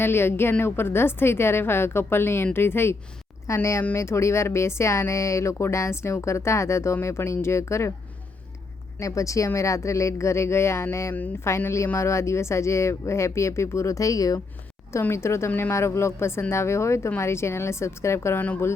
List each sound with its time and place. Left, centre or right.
0.0 s a woman's voice: left
9.0 s speech: left
15.1 s speech: left